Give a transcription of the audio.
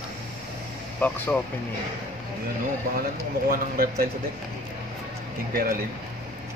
Box opening. Ayan o, pangalan mo, kumukuha ng reptile sa deck. King Peralim.